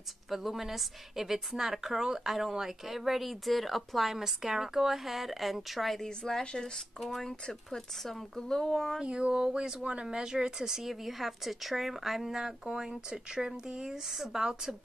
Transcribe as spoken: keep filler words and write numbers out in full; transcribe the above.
It's voluminous. If it's not a curl, I don't like it. I already did apply mascara. Go ahead and try these lashes. Just going to put some glue on. You always want to measure it to see if you have to trim. I'm not going to trim these. About to